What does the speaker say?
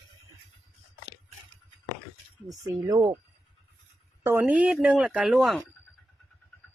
มีสี่ลูก โตนิดนึงแล้วก็ร่วง